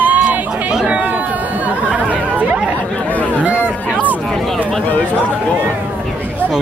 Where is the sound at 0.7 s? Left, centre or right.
Centre.